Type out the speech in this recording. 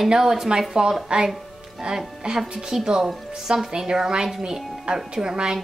I know it's my fault. I have to keep a something to remind